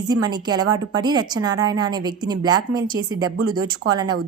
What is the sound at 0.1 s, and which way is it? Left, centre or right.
A woman's voice, centre.